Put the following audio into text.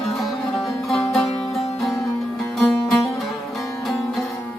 (no speech)